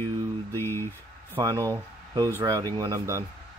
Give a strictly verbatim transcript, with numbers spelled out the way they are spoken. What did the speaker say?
The final hose routing when I'm done.